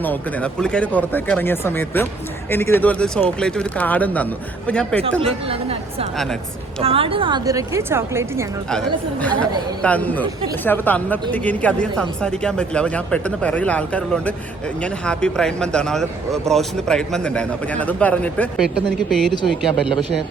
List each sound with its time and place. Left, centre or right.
0.0 s speech: centre
5.2 s a woman's voice: centre
8.7 s speech: centre